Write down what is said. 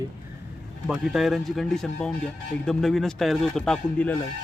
बाकी टायरांची कंडिशन पाहून घ्या, एकदम नवीनच टायर जो होतो टाकून दिलेला आहे.